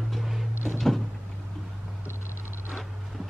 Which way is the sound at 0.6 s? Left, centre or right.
Centre.